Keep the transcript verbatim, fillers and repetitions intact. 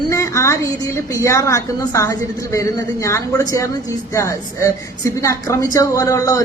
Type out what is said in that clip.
എന്നെ ആ രീതിയിൽ പി ആർ ആക്കുന്ന സാഹചര്യത്തിൽ വരുന്നത് ഞാനും കൂടെ ചേർന്ന് ജി- സിബിനെ ആക്രമിച്ച പോലുള്ള.